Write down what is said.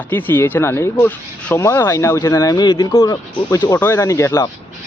মাতিছি, বুঝছো না নি? সময় হয় না, বুঝছো না নি? আমি এদিনকু ওই অটোয় জানি গেছলাম।